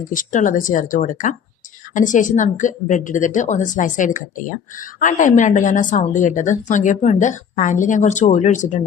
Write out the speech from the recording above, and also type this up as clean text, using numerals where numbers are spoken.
നിങ്ങൾക്ക് ഇഷ്ടമുള്ളത് ചേർത്ത് കൊടുക്കാം. അതിനുശേഷം നമുക്ക് ബ്രെഡ് എടുത്തിട്ട് ഒന്ന് സ്ലൈസ് ചെയ്ത് കട്ട് ചെയ്യാം. ആ ടൈമിലുണ്ടോ ഞാൻ ആ സൗണ്ട് കേട്ടത്. നോക്കിയപ്പോൾ ഉണ്ട് പാനിൽ ഞാൻ കുറച്ച് ഓയിൽ ഒഴിച്ചിട്ടുണ്ട്.